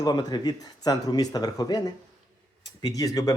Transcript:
Кілометри від центру міста Верховини. Під'їзд любим.